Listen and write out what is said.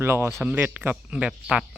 หล่อสำเร็จกับแบบตัด